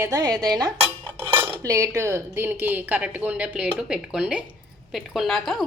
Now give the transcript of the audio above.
లేదా ఏదైనా ప్లేటు దీనికి కరెక్ట్గా ఉండే ప్లేటు పెట్టుకోండి. పెట్టుకున్నాక.